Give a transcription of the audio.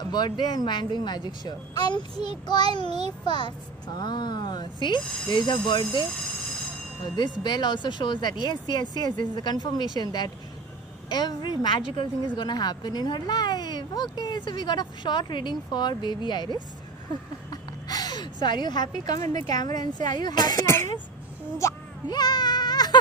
Birthday and man doing magic show. And she called me first. Ah, see, there is a birthday. This bell also shows that yes, yes, yes, this is a confirmation that every magical thing is going to happen in her life. Okay, so we got a short reading for baby Iris. So are you happy? Come in the camera and say, are you happy, Iris? Yeah. Yeah.